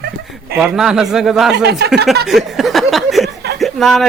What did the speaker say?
पर नाना संगत असंच नाना.